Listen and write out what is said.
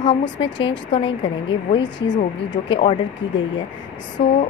हम उसमें चेंज तो नहीं करेंगे, वही चीज़ होगी जो कि ऑर्डर की गई है। सो।